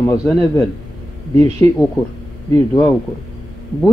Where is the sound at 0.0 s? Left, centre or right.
Centre.